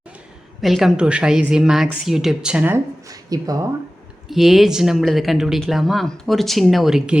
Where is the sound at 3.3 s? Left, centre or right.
Right.